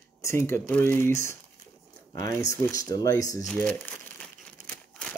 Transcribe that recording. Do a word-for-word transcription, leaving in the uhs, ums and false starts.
Tinker threes. I ain't switched the laces yet.